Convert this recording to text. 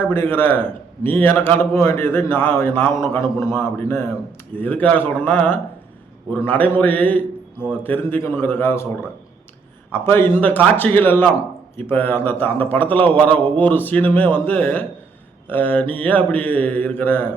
இப்படி இருக்கிற, நீ எனக்கு அனுப்ப வேண்டியது நான் உனக்கு அனுப்பணுமா அப்படின்னு. இது எதுக்காக சொல்கிறேன்னா, ஒரு நடைமுறையை தெரிஞ்சுக்கணுங்கிறதுக்காக சொல்கிறேன். அப்போ இந்த காட்சிகள் எல்லாம் இப்போ அந்த படத்தில் வர ஒவ்வொரு சீனுமே வந்து நீ ஏன் அப்படி இருக்கிற?